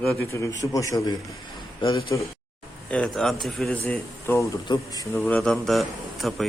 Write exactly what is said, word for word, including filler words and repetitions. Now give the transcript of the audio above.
Radyatörün su boşalıyor. Radyatör. Evet, antifrizi doldurdum. Şimdi buradan da tapayı.